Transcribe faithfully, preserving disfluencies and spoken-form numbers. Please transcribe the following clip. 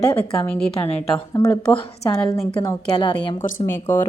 വെക്കാൻ വേണ്ടിയിട്ടാണ് കേട്ടോ. നമ്മളിപ്പോൾ ചാനൽ നിങ്ങൾക്ക് നോക്കിയാൽ അറിയാം, കുറച്ച് മേക്ക് ഓവർ.